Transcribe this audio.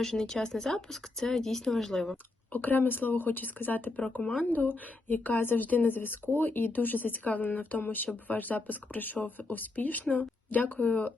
Час на запуск — це дійсно важливо. Окреме слово хочу сказати про команду, яка завжди на зв'язку і дуже зацікавлена в тому, щоб ваш запуск пройшов успішно. Дякую.